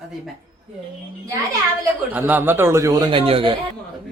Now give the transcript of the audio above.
ഞാൻ രാവിലെ കൊടുത്തു. അന്ന് അന്നിട്ടുള്ളൂ ചോറും കഞ്ഞിയൊക്കെ.